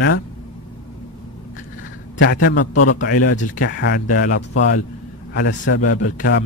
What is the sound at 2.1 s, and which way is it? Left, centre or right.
Speech, left.